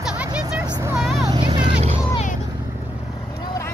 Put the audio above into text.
Dodges are slow. They're not good. You know what?